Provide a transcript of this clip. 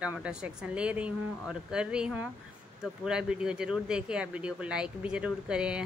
मोटा सेक्शन ले रही हूँ और कर रही हूँ। तो पूरा वीडियो ज़रूर देखें, आप वीडियो को लाइक भी ज़रूर करें।